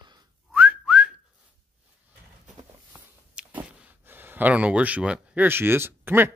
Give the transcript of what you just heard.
I don't know where she went. Here she is. Come here.